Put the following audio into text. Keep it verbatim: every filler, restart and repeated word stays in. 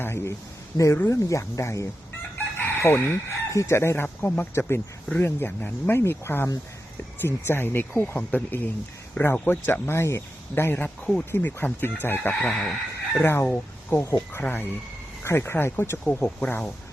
ในเรื่องอย่างใด ผลที่จะได้รับก็มักจะเป็นเรื่องอย่างนั้น ไม่มีความจริงใจในคู่ของตนเอง เราก็จะไม่ได้รับคู่ที่มีความจริงใจกับเรา เราโกหกใคร ใครๆก็จะโกหกเรา